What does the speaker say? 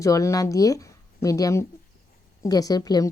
জল না দিয়ে মিডিয়াম গ্যাসের ফ্লেম।